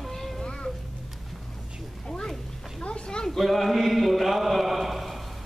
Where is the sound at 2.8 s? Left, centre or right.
Left.